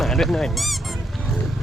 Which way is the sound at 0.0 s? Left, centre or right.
Centre.